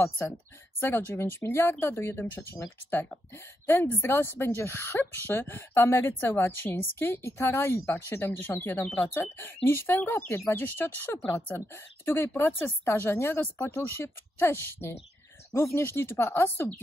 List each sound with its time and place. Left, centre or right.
0.2 s speech: left
8.3 s speech: left
10.5 s speech: left
13.4 s speech: left
13.7 s speech: left